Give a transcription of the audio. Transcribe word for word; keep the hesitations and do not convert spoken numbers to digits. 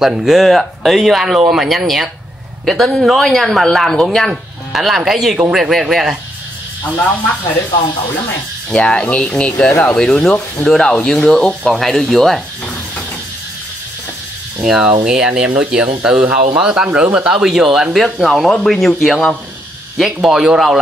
Tình ghê, y như anh luôn mà nhanh nhẹn. Cái tính nói nhanh mà làm cũng nhanh. Anh làm cái gì cũng rẹt rẹt rẹt. Ông đó mất hai đứa con tội lắm em. Dạ, nghi nghi kế rồi bị đuối nước, đưa đầu dương đưa út, còn hai đứa giữa à. Ngầu nghe anh em nói chuyện từ hồi mới tám rưỡi mà tới bây giờ anh biết Ngầu nói bao nhiêu chuyện không? Dắt bò vô rồi.